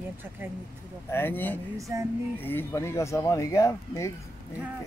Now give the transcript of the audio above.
Én csak ennyit tudok Ennyi. Mondani, üzenni. Így van, igaza van, igen. Még Hát.